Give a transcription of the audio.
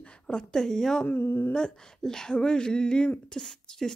راه حتى هي من الحوايج اللي.